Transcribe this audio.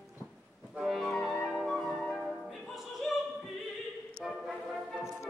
Mais pas aujourd'hui.